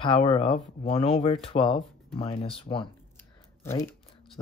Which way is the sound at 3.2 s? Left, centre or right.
Centre.